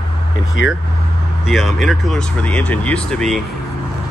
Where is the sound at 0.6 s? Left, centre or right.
Left.